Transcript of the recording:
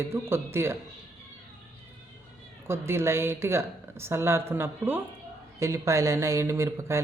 కొద్దిగా కొద్ది లైట్గా చల్లారుతున్నప్పుడు ఎల్లిపాయలైనా ఎండుమిరపకాయలు.